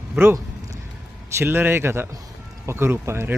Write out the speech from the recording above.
Bro చిల్లరే కదా, 1 రూపాయి, 2.